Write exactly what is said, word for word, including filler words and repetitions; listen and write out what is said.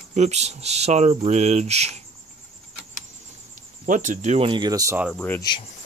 Oops, solder bridge. What to do when you get a solder bridge.